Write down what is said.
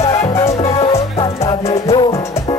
Nadie yo.